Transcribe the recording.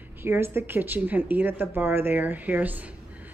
Here's the kitchen. You can eat at the bar there. Here's